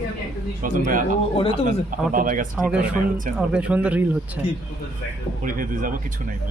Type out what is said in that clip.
রতন ভাই, ওটাই তো বুঝে। আপনার বাবার কাছে ঠিক করে নাই, বুঝছেন? আমার কাছে সুন্দর রিল হচ্ছে। পরীক্ষা দিতে যাবো, কিছু নাই।